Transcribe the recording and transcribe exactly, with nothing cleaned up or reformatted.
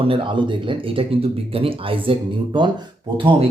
বর্ণের আলো দেখলেন, এটা কিন্তু বিজ্ঞানী আইজ্যাক নিউটন প্রথম।